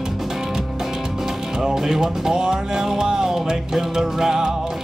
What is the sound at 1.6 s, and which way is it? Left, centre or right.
Speech, centre.